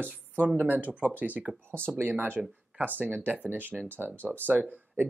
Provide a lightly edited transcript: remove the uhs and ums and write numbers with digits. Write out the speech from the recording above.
Fundamental properties you could possibly imagine casting a definition in terms of. So it